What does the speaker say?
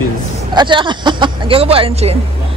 Acha, get a boy in chain.